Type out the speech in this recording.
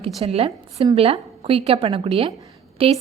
கிச்சனில் சிம்பிளாக குயிக்காக பண்ணக்கூடிய.